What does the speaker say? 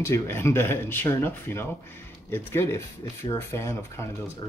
And sure enough, you know, it's good if you're a fan of kind of those